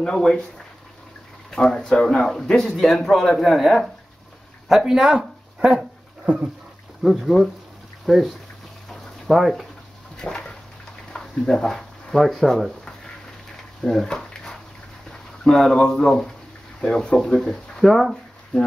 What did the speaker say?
No waste. Alright, so now this is the end product then, yeah? Happy now? Looks good. Taste like salad. Ja. Nou, dat was het wel. Even op stop drukken. Ja?